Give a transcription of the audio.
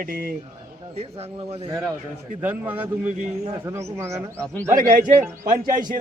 ते चांगलं मध्ये की धन मागा तुम्ही बी, असं नको मागा ना. बरं, घ्यायचे 85.